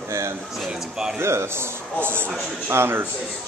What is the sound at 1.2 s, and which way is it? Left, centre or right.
Speech, right.